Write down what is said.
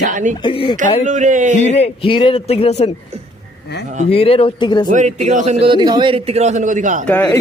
हीरे हीरे ऋतिक रोशन, हीरे ऋतिक रोशन। ऋतिक रोशन को तो दिखाओ, ऋतिक रोशन को दिखा।